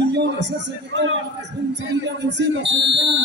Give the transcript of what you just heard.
Quiñones es el que toma la responsabilidad encima, se vendrá.